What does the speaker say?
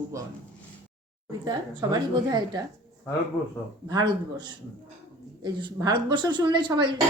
ভুবন। কবিতা সবারই বোধ হয় এটা। ভারতবর্ষ। ভারতবর্ষ। এই ভারতবর্ষ শুনলে সবাই।